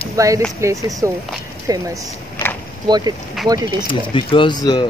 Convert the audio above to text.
Why this place is so famous? What it is for? It's because